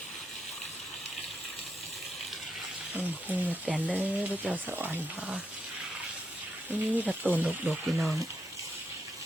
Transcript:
บักหุ่งแม่แตนเด้อ พระเจ้าสะออนบ่ นี่กระต้นดกๆ พี่น้อง